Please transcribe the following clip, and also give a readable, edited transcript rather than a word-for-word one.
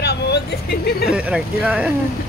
Tranquila.